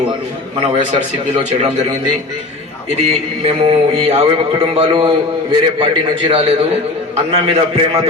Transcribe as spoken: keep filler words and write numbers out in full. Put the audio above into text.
మన వైఎస్ఆర్సీపీలో చేరడం జరిగింది. ఇది మేము ఈ యాభై కుటుంబాలు వేరే పార్టీ నుంచి రాలేదు, అన్న మీద ప్రేమ.